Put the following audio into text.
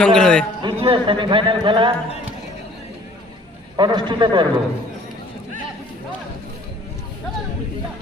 সংঘের হয়ে। দ্বিতীয় সেমিফাইনাল খেলা অনুষ্ঠিত করব।